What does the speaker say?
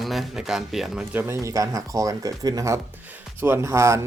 นะในการเปลี่ยนมันจะไม่มีการหักคอกันเกิดขึ้นนะครับ ส่วนฐาน